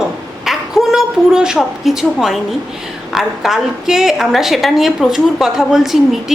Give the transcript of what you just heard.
এখনও পুরো সব কিছু হয়নি। আর কালকে আমরা সেটা নিয়ে প্রচুর কথা বলছি, মিটিং।